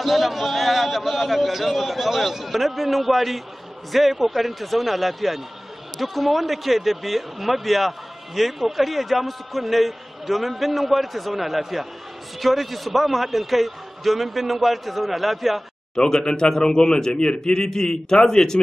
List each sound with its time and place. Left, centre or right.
0.0 s a man's voice: centre
16.0 s a man's voice: centre